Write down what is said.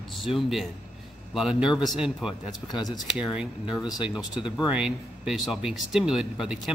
Zoomed in. A lot of nervous input. That's because it's carrying nervous signals to the brain based off being stimulated by the